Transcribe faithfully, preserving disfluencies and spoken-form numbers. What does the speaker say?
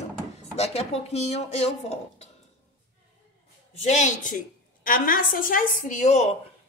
Daqui a pouquinho eu volto. Gente, a massa já esfriou.